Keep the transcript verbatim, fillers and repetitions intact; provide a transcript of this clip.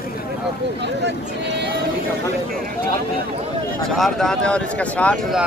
चार दांत है और इसका साठ हजार।